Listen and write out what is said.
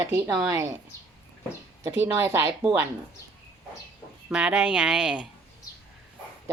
กะทิน้อย กะทิน้อยสายป่วน มาได้ไง